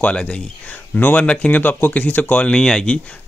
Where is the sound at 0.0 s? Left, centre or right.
Left.